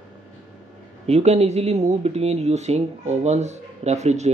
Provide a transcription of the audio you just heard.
You can easily move between your sink, ovens, refrigerators.